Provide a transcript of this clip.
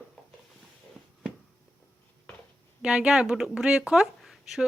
Gel gel buraya koy. Şu.